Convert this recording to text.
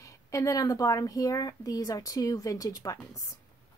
And then on the bottom here, these are two vintage buttons.